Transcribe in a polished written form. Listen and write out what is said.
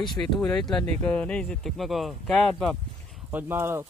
Ismét újra itt lennék, nézzétek meg a kádba, hogy már a